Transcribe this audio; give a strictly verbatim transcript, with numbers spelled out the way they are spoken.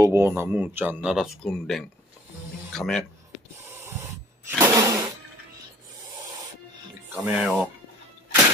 凶暴なムーちゃん鳴らす訓練みっかめ。みっかめやよ。